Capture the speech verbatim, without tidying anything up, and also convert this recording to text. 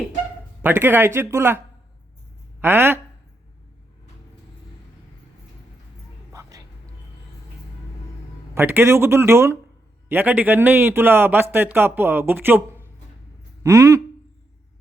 फटके खायचे का तुला? हा, बापरे. फटके देऊ का तुला ठेवून? एका ठिकाणी नाही तुला बसतायत का प- गुपचूप? हम्म.